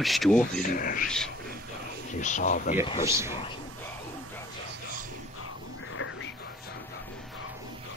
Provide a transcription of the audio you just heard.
She saw them personally.